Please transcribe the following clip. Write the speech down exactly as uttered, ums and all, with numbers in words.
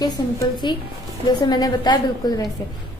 Simple सी, जैसे मैंने बताया बिल्कुल वैसे।